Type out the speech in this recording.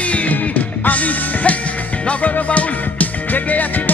আমি নগর বাউল জেগে আছি।